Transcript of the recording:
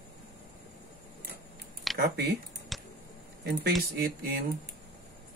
Copy and paste it in.